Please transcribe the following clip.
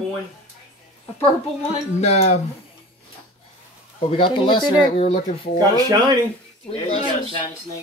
One. A purple one? No. But we got the lesser that we were looking for. Got a shiny. Yeah, you got a shiny snake.